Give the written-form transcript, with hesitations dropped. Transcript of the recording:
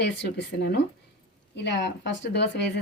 వేసి చూపిస్తున్నాను. ఇలా ఫస్ట్ దోశ వేసే.